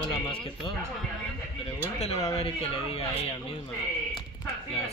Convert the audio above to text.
Más que todo. Pregúntele, va a ver y que le diga a ella misma.